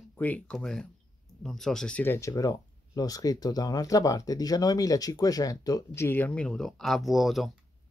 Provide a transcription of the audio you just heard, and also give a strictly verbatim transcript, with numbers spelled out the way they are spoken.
Qui, come non so se si legge, però l'ho scritto da un'altra parte, diciannovemilacinquecento giri al minuto a vuoto.